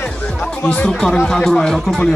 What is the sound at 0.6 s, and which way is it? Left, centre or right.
Speech, left.